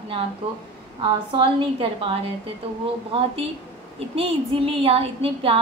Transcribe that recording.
अपने आप को सॉल्व नहीं कर पा रहे थे, तो वो बहुत ही इतने इजीली या इतने प्यार।